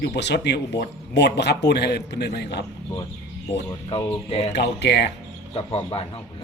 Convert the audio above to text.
อยู่โบสถ์นี่อุโบสถ์โบสถ์บ่ครับปูเนี่ยเพิ่นเอิ้นว่าหยังครับ โบสถ์ โบสถ์ โบสถ์เก่าแก่ โบสถ์เก่าแก่ แต่พร้อมบ้านเฮาพุ่น